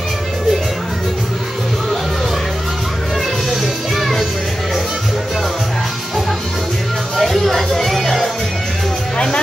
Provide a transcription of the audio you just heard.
Ay,